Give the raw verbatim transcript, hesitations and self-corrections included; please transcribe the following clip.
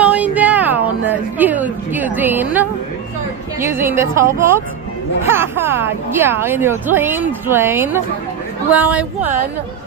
Going down, you, Eugene. Using this whole vault? Haha, yeah, in your dreams, Dwayne. Well, I won.